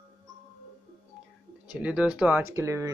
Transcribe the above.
चलिए दोस्तों, आज के लिए।